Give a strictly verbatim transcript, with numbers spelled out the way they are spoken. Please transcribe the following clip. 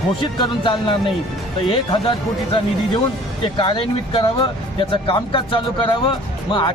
घोषित करून चालणार नाही, तर एक हजार कोटीचा निधी देऊन ते कार्यान्वित करावं, त्याचं कामकाज चालू करावं. मग.